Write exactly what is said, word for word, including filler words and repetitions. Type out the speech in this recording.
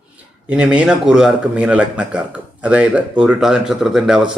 ഇനി മീനക്കൂറുകാർക്കും മീനലഗ്നക്കാർക്കും, അതായത് പൂരുട്ടാ നക്ഷത്രത്തിന്റെ അവസാന.